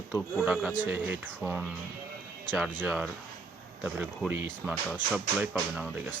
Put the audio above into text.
তো প্রোডাক্ট আছে, headphone, charger, তারপরে ঘড়ি, স্মার্ট ওয়াচ, সবগুলোই পাবেন আমাদের কাছে।